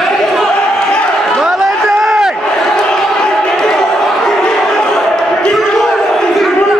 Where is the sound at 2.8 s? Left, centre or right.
Centre.